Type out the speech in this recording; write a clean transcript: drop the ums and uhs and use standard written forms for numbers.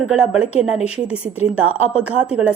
ಬಳಕೆಯನ್ನ ನಿಷೇಧಿಸಿದ್ರಿಂದ ಅಪಘಾತಗಳ.